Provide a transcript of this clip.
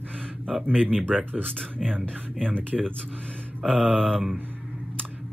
Made me breakfast and the kids.